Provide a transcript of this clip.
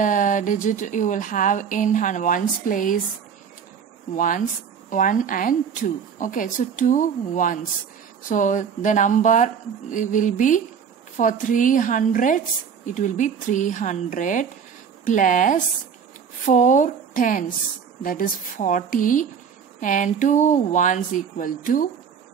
Digit you will have in ones place, ones, 1 and 2. Okay, so 2 ones. So the number will be for 3 hundreds, it will be 300 plus 4 tens, that is 40, and 2 ones equal to